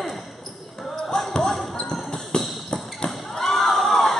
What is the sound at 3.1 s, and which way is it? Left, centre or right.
Crowd, centre.